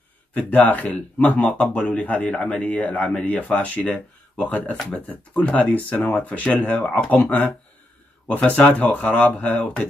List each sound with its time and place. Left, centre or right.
0.3 s speech: left
8.5 s speech: left